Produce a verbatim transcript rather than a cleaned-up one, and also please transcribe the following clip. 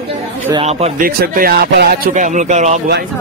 तो यहाँ पर देख सकते हैं, यहाँ पर आ चुका है हम लोग का रॉब भाई।